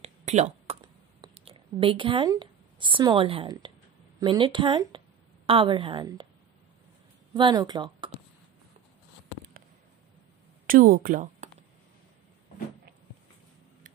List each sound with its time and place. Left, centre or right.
0.0 s a sound: right
1.2 s a woman's voice: right
7.3 s speech: centre
10.7 s speech: right